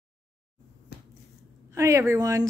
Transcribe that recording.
Hi everyone.